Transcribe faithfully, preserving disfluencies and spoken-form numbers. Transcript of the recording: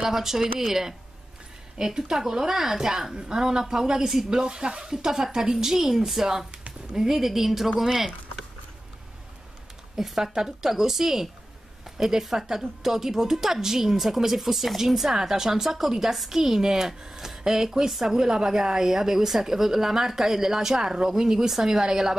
La faccio vedere. È tutta colorata, ma non ho paura che si blocca, tutta fatta di jeans. Vedete dentro com'è? È fatta tutta così ed è fatta tutto tipo tutta jeans, è come se fosse jeansata, c'ha un sacco di taschine. E questa pure la pagai, vabbè, questa la marca è della Charro, quindi questa mi pare che la